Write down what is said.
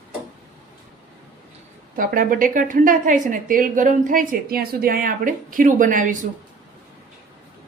તો આપણા બટેકા ઠંડા થાય છે અને તેલ ગરમ થાય છે ત્યાં સુધી અહીંયા આપણે ખીરું બનાવીશું.